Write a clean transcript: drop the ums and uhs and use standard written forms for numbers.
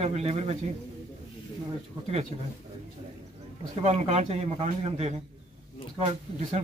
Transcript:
Labour भी अच्छी, छुट्टी भी अच्छी है। उसके बाद मकान चाहिए, मकान भी हम दे रहे हैं। उसके बाद डिसेंट।